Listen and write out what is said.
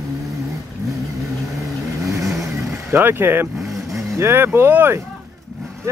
Go, Cam. Yeah, boy.